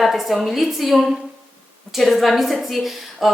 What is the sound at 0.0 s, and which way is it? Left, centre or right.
A woman's voice, centre.